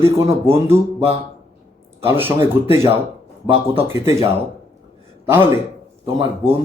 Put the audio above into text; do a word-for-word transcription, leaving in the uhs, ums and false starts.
যদি কোনো বন্ধু বা কারোর সঙ্গে ঘুরতে যাও বা কোথাও খেতে যাও, তাহলে তোমার বন্ধু।